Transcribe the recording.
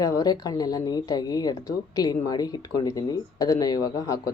ಅವರೆಕಾಳನ್ನೆಲ್ಲ ನೀಟಾಗಿ ಎಳೆದು ಕ್ಲೀನ್ ಮಾಡಿ ಇಟ್ಕೊಂಡಿದ್ದೀನಿ. ಅದನ್ನು ಇವಾಗ ಹಾಕೋ.